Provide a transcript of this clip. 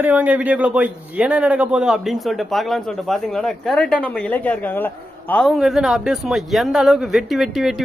சரி வாங்க வீடியோக்குள்ள போய் என்ன நடக்க போகுது அப்படின்னு சொல்லிட்டு பார்க்கலாம்னு சொல்லிட்டு பாத்தீங்கன்னா கரெக்டா நம்ம இலக்கியா இருக்காங்கல்ல, அவங்க இருந்து நான் அப்படியே சும்மா எந்த அளவுக்கு வெட்டி வெட்டி வெட்டி.